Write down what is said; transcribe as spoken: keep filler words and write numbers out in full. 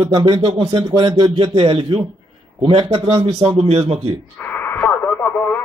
Eu também tô com cento e quarenta e oito G T L, viu? Como é que tá a transmissão do mesmo aqui? Ah, tá bom, né?